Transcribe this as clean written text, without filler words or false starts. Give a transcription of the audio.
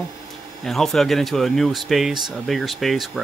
And hopefully I'll get into a new space, a bigger space where